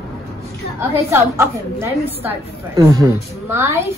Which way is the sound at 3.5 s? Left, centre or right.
Centre.